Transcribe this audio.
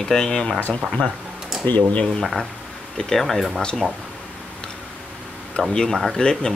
Cái mã sản phẩm ha, ví dụ như mã cái kéo này là mã số 1 cộng với mã cái clip nha.